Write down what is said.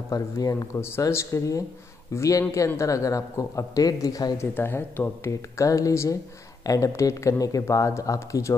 पर VN को search करिए। VN के अंदर अगर आपको अपडेट दिखाई देता है तो अपडेट कर लीजिए। एंड अपडेट करने के बाद आपकी जो